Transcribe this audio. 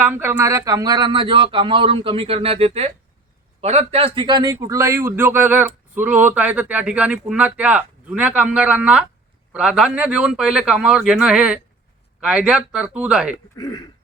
काम करणाऱ्या कामगारांना जेव्हा कामावरून कमी करण्यात येते, परत त्याच ठिकाणी कुठलाही उद्योग अगर सुरू होत आहे तर त्या ठिकाणी पुन्हा त्या जुन्या कामगारांना प्राधान्य देऊन पहिले कामावर घेणं हे कायद्यात तरतूद आहे.